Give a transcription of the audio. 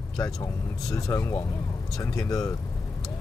再从茨城往成田的。